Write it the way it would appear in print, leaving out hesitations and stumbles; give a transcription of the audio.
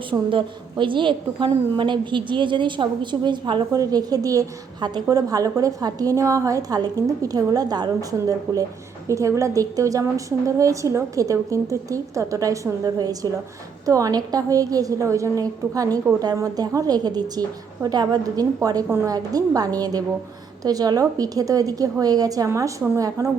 সুন্দর। ওই যে একটুখানি মানে ভিজিয়ে যদি সব কিছু বেশ ভালো করে রেখে দিয়ে হাতে করে ভালো করে ফাটিয়ে নেওয়া হয়, তাহলে কিন্তু পিঠেগুলো দারুণ সুন্দর ফুলে। পিঠেগুলো দেখতেও যেমন সুন্দর হয়েছিল, খেতেও কিন্তু ঠিক ততটাই সুন্দর হয়েছিল। তো অনেকটা হয়ে গিয়েছিলো, ওই জন্য একটুখানি কৌটার মধ্যে এখন রেখে দিচ্ছি, ওটা আবার দুদিন পরে কোনো একদিন বানিয়ে দেবো। তো চলো, পিঠে তো এদিকে হয়ে গেছে আমার, সোনু এখনও।